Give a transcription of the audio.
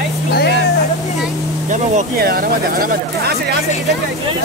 क्या मैं वॉकिंग है, आरामात आरामात. यहाँ से, यहाँ से.